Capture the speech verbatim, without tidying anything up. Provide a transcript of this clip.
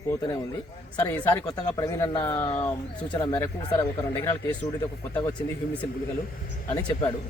పోతూనే ఉంది. సరే, ఈసారి కొత్తగా ప్రవీణ్ అన్న సూచన మేరకు సరే ఒక రెండు ఎకరాల కేసు చూడు, ఇది ఒక కొత్తగా వచ్చింది హ్యూమిసిల్ గుళికలు అని చెప్పాడు.